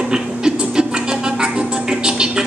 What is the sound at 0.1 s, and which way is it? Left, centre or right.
Music, centre.